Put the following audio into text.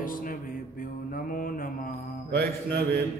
वैष्णवेभ्यो नमो नमः। वैष्णवेभ्यो।